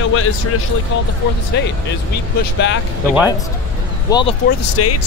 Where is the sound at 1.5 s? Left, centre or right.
Left.